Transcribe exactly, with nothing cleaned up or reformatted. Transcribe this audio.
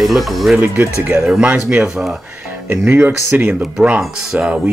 They look really good together. It reminds me of uh, in New York City in the Bronx. Uh, we